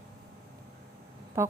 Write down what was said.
พอ